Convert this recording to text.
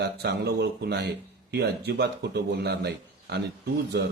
चांगलं ओळखून आहे, ही अजिबात खोटं बोलणार नाही आणि तू जर.